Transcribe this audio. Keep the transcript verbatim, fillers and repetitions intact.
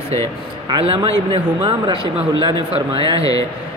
है। अल्लामा इब्न हुमाम रहिमहुल्लाह ने फरमाया है।